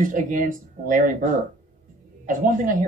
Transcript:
Against Larry Bird. As one thing I hear.